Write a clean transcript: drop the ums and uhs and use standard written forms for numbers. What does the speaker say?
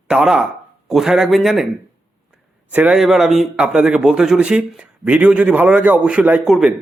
তারা কোথায় রাখবেন জানেন? সেটাই এবার আমি আপনাদেরকে বলতে চলেছি। ভিডিও যদি ভালো লাগে অবশ্যই লাইক করবেন।